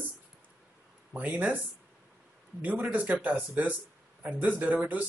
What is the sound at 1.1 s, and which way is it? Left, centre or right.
Speech, right.